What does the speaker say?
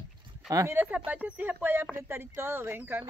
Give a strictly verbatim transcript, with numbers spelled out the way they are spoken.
Ah. Mira, esa pacha sí se puede apretar y todo, ven, cambio.